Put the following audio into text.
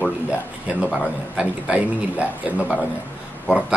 കൊള്ളില്ല എന്ന് പറഞ്ഞ്, തനിക്ക് ടൈമിംഗ് ഇല്ല എന്ന് പറഞ്ഞ്.